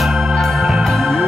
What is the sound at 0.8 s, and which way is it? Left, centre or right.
Music, centre.